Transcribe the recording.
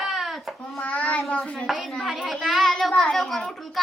हो माय, मावशी लईच भारी आहे का? लवकर लवकर उठून.